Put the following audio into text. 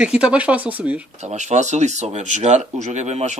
Aqui está mais fácil, sabias? Está mais fácil e se souber jogar, o jogo é bem mais